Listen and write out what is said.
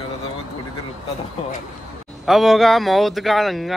होता था, वो थोड़ी देर रुकता था। अब होगा मौत का नंगा।